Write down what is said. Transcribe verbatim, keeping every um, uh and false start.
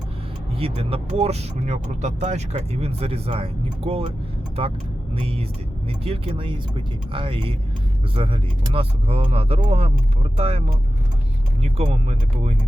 Їде на Порш, у нього крута тачка, і він зарізає. Ніколи так не їздить. Не тільки на іспиті, а і взагалі. У нас тут головна дорога, ми повертаємо. Нікому ми не повинні.